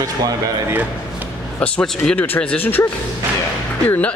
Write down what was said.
Switch blunt a bad idea. A switch, you going to do a transition trick? Yeah. You're not.